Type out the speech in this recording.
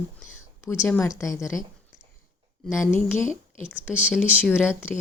ಪೂಜೆ ಮಾಡ್ತಾಯಿದ್ದಾರೆ. ನನಗೆ ಎಕ್ಸ್ಪೆಷಲಿ ಶಿವರಾತ್ರಿ.